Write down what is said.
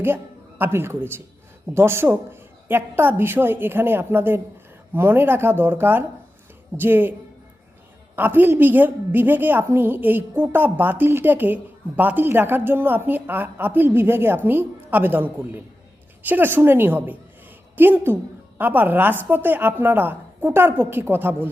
Appeal করেছে। দর্শক, একটা বিষয় এখানে আপনাদের মনে রাখা দরকার যে আপিল বিভাগে আপনি এই কোটা বাতিলটাকে বাতিল রাখার জন্য আপনি আপিল বিভাগে আপনি আবেদন করলেন, সেটা শুনানি হবে, কিন্তু আবার রাজপথে আপনারা কোটার পক্ষে কথা বলছেন।